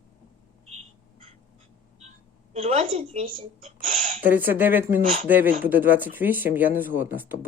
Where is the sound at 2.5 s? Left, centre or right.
Right.